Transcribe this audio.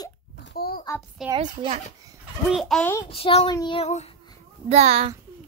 Whole upstairs. We ain't showing you the.